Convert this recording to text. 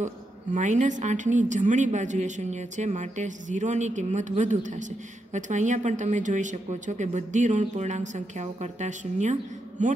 Minus 8ની જમણી બાજુએ શૂન્ય છે, માટે ઝીરોની કિંમત વધુ થશે. અથવા અહીંયા પણ તમે જોઈ શકો છો કે બધી ઋણ પૂર્ણાંક સંખ્યાઓ કરતાં શૂન્ય મોટી.